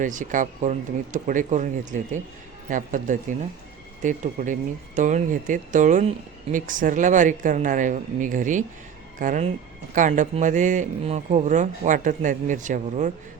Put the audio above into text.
खोबऱ्याची काप करून तुम्ही तुकडे करून घेतले होते ह्या पद्धतीनं. ते तुकडे मी तळून घेते. तळून मिक्सरला बारीक करणार आहे मी घरी, कारण कांडपमध्ये खोबरं वाटत नाहीत मिरच्याबरोबर.